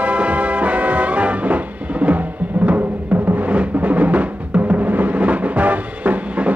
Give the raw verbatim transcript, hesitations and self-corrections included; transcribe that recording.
(no speech)